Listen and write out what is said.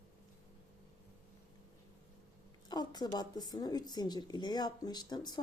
Alt tığ battısını 3 zincir ile yapmıştım.